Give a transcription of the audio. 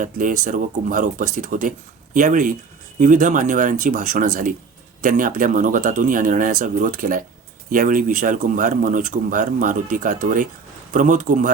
सर्व कुंभार उपस्थित होते. यावेळी विविध मान्यवरांची भाषणं झाली. त्यांनी आपल्या मनोगतातून या निर्णयाचा विरोध केलाय. यावेळी विशाल कुंभार, मनोज कुंभार, मारुती कातवरे, प्रमोद कुंभार.